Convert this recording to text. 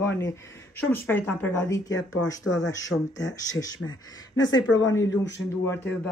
Bani shumë shpejt në përgatitje, po ashtu edhe shumë të shijshme. Nëse i provoni, lumshin duart e ju.